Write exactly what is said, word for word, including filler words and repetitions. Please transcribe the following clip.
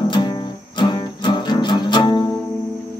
(no speech)